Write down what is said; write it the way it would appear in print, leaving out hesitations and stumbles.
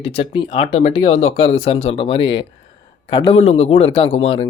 சட்னி ஆட்டோமேட்டிக்காக வந்து உட்காருது சார்னு சொல்கிற மாதிரி கடவுள் உங்கள் கூட இருக்கான் குமார்.